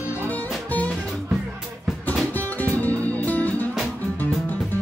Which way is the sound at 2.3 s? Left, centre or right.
Left.